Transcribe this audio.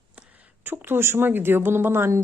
Çok da hoşuma gidiyor. Bunu bana